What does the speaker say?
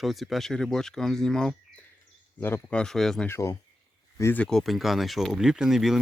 Ці перші грибочки вам знімав. Зараз покажу, що я знайшов. Дивіться, якого пенька знайшов. Обліплений білим.